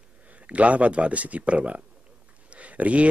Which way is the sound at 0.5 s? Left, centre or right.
Right.